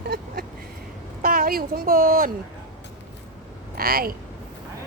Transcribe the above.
ป้าก็อยู่ข้างบน ไป